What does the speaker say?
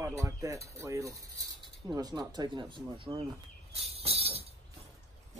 Like that way it'll, you know, it's not taking up so much room.